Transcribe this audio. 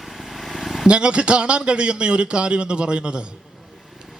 ഞങ്ങൾക്ക് കാണാൻ കഴിയുന്ന ഒരു കാര്യമെന്ന് പറയുന്നത്,